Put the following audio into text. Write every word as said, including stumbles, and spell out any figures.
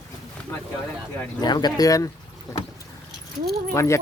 มาเจอตั้งเทือนี่ เนี่ยมันก็เตือน บรรยา